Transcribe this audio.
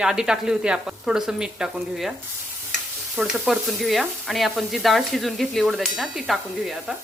आधी टाकली होती आपण. थोडंसं मीठ टाकून घेऊया, थोडंसं परतून घेऊया आणि आपण जी डाळ शिजून घेतली उडदाची ना ती टाकून घेऊया आता.